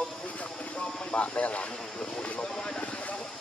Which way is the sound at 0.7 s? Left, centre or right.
Centre.